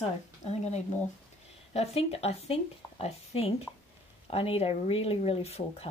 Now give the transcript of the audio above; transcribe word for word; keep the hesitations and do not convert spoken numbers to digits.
So I think I need more. I think, I think, I think I need a really, really full card.